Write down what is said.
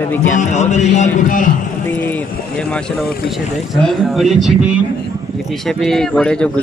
अभी गेमें हो चुकी हैं। अभी ये माशाल्लाह वो पीछे देख सकते हैं, बड़ी अच्छी टीम। ये पीछे भी घोड़े जो।